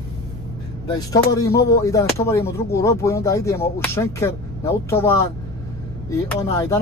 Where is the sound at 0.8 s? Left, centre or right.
Centre.